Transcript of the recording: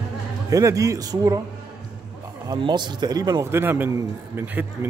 هنا دي صورة عن مصر تقريبا واخدينها من.